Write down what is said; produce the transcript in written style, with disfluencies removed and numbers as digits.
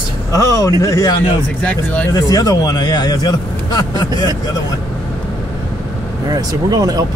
Oh, no, yeah, I know. It's exactly like yours. That's the other one. Yeah, it's the other. Yeah, the other one. All right, so we're going to El.